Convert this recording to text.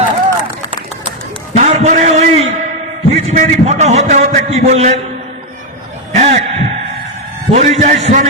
তারপরে ওই খিচমেরি ফটো হতে হতে কি বললেন? এক, পরিযায়ী শ্রমিক।